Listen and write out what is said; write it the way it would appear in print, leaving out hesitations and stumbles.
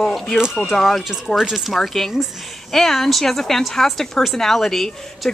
Beautiful dog, just gorgeous markings. And she has a fantastic personality to